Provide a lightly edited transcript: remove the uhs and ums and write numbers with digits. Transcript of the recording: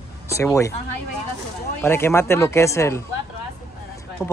Cebolla. Ajá, iba a ir la cebolla. Para que mate lo que es el... Un